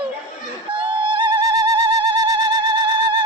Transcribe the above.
(no speech)